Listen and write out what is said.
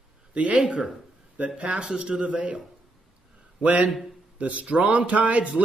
The anchor that passes to the veil. When the strong tides